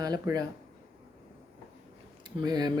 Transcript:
Alappuzha.